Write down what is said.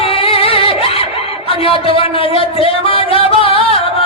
आणि आठवण येते माझ्या बाबा.